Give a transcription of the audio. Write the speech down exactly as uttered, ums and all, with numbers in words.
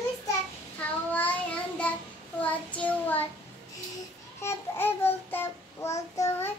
How I wonder what you are. Have বলতে বলতে হয়।